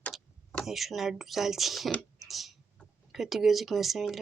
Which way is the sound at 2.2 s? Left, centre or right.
Centre.